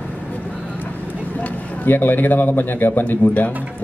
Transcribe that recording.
Ya, kalau ini kita melakukan penyergapan di gudang.